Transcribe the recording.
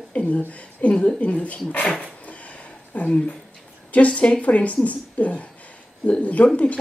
In the future. Just take, for instance, the Lund.